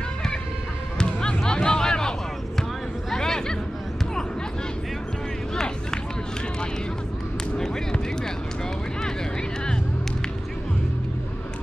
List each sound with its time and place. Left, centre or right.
0.9 s basketball bounce: centre
3.1 s music: centre
5.5 s run: centre
7.5 s a sound: centre